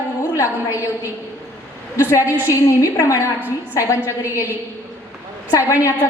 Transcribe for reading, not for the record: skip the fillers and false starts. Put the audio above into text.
हुरहुर लागून राहिली होती. दुसऱ्या दिवशी नेहमीप्रमाणे आजी साहेबांच्या घरी गेली. साहेबांनी आजचा